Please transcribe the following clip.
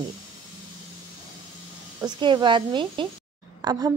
उसके बाद में अब हम।